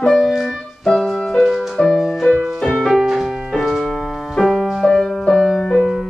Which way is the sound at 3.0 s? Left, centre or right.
Centre.